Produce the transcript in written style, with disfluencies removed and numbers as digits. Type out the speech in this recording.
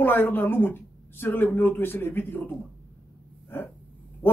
Vola ira na lumuti, sere levu ni lotu Wesele e Viti ki Rotuma. E?